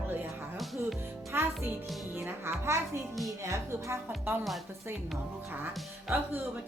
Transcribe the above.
เลยอะค่ะ ก็คือผ้า CT นะคะ ผ้า CT เนี่ยก็คือผ้า cotton 100%เนาะลูกค้า ก็คือมัน